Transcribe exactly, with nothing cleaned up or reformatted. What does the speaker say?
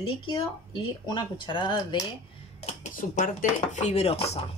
Líquido y una cucharada de su parte fibrosa.